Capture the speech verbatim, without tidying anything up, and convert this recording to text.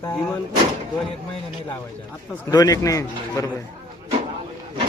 दोन एक महिने नाही लावायचे. दोन एक नाही, बरोबर.